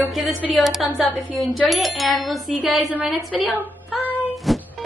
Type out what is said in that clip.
Give this video a thumbs up if you enjoyed it, and we'll see you guys in my next video. Bye!